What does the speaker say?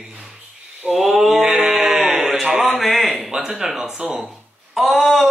오, 예. 잘 나왔네. 완전 잘 나왔어. 오.